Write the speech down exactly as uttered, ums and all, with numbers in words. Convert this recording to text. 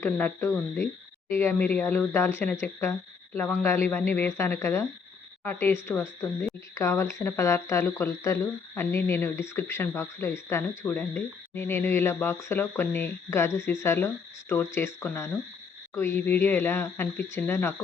తింటున్నట్టు ఉంది. ఇక మిరియాలు, దాల్చిన చెక్క, లవంగాలు ఇవన్నీ వేసాను కదా, ఆ టేస్ట్ వస్తుంది. మీకు కావాల్సిన పదార్థాలు, కొలతలు అన్నీ నేను డిస్క్రిప్షన్ బాక్స్లో ఇస్తాను, చూడండి. నేను ఇలా బాక్స్లో కొన్ని గాజు సీసాలో స్టోర్ చేసుకున్నాను. ఈ వీడియో ఎలా అనిపించిందో నాకు.